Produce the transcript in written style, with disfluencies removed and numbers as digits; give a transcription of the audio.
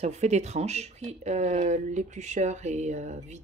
Ça vous fait des tranches. J'ai pris l'éplucheur et.